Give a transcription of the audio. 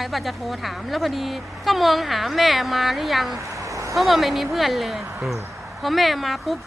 ว่าจะโทรถามแล้วพอดีก็มองหาแม่มาหรือยัง เพราะว่าไม่มีเพื่อนเลย พอแม่มาปุ๊บ